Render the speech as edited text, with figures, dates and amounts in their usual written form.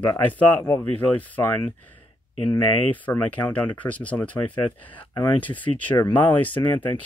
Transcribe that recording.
But I thought what would be really fun in May for my countdown to Christmas on the 25th, I'm going to feature Molly, Samantha, and